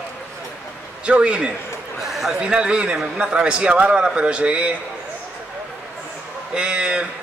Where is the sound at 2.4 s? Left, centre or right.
Centre.